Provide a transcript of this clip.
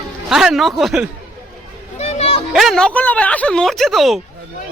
হ্যাঁ নকল, এটা নকল না ভাই, আসল নড়ছে তো।